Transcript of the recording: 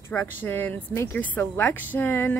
Instructions, make your selection.